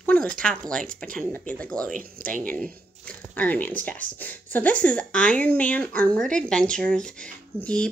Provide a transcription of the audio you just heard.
One of those top lights pretending to be the glowy thing in Iron Man's chest. So this is Iron Man Armored Adventures, the